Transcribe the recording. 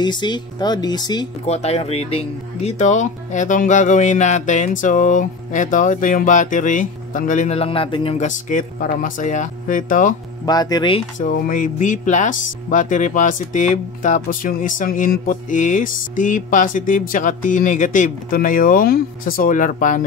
DC. Ito, DC. Kuha tayong reading. Dito, etong gagawin natin. So, ito yung battery. Tanggalin na lang natin yung gasket para masaya. So, ito, battery. So, may B plus, battery positive. Tapos, yung isang input is T positive tsaka T negative. Ito na yung sa solar panel.